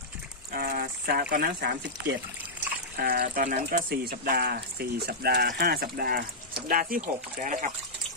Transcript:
ตอนนั้น37ตอนนั้นก็4สัปดาห์4สัปดาห์5สัปดาห์สัปดาห์ที่6แล้วนะครับ